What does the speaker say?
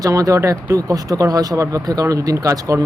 জমা দেওয়াটা একটু কষ্টকর হয় সবার পক্ষে, কারণ দুদিন কাজকর্ম।